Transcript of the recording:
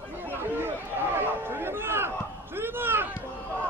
Ширина! Ширина!